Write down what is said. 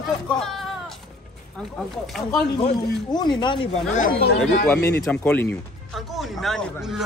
Huyu ni nani bana? Hebu one minute, I'm calling you. Uncle ni nani bana?